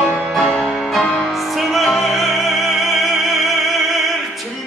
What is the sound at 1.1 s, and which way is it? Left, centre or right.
Opera, centre.